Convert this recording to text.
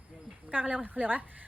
ก็เขาเรียกว่า